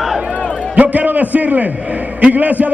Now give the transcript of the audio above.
Yo quiero decirle, iglesia.